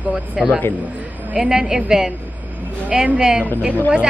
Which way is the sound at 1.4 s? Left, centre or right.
Centre.